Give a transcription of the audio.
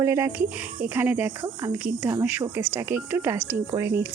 বলে রাখি, এখানে দেখো আমি কিন্তু আমার শোকেসটাকে একটু ডাস্টিং করে নিচ্ছি।